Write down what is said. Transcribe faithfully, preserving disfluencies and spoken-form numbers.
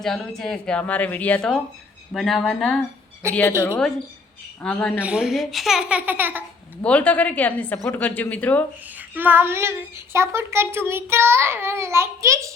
ચાલુ છે કે અમારે વિડીયા તો બનાવવાના, વિડીયા તો રોજ આવવાના. બોલજે, બોલ તો ખરી કે અમને સપોર્ટ કરજો મિત્રો. અમને સપોર્ટ કરજો મિત્રો, લાઈક.